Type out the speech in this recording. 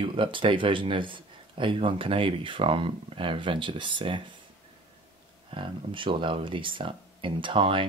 Up-to-date version of Obi-Wan Kenobi from Revenge of the Sith. I'm sure they'll release that in time.